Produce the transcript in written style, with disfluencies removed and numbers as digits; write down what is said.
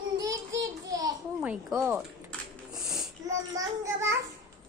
Oh my God.